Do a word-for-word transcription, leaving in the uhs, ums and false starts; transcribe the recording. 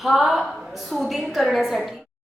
हा सूदिंग करण्यासाठी.